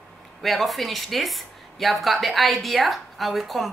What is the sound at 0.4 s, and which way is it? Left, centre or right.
Speech, centre.